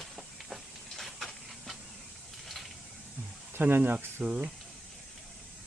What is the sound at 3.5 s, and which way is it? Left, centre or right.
Speech, right.